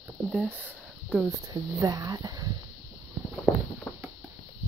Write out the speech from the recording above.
This goes to that.